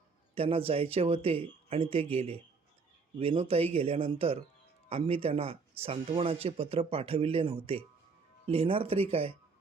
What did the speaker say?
त्यांना जायचे होते आणि ते गेले. वेणूताई गेल्यानंतर आम्ही त्यांना सांत्वनाचे पत्र पाठविले नव्हते. लिहिणार तरी काय?